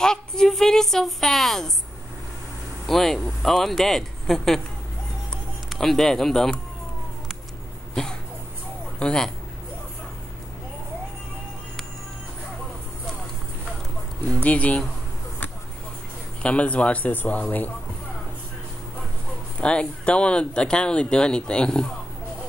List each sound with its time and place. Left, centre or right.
0.0 s a woman's voice: centre
2.9 s a woman's voice: centre
5.3 s music: centre
9.0 s speech: centre
14.2 s speech: centre
16.4 s speech: centre
19.6 s speech: centre